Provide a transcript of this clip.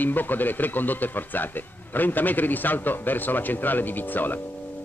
L'imbocco delle tre condotte forzate, 30 metri di salto verso la centrale di Vizzola.